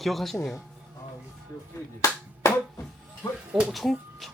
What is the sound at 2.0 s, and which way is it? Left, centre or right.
Music, left.